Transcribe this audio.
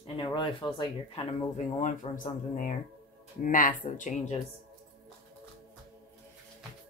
And it really feels like you're kind of moving on from something there. Massive changes.